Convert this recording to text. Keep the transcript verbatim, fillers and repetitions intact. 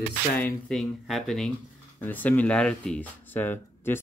The same thing happening and the similarities. So just